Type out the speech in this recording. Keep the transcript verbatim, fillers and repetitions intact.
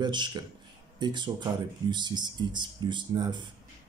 بهذا الشكل: x au carré plus six x plus neuf.